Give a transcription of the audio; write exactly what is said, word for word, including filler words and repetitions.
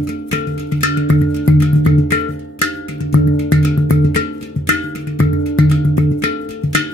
(no speech)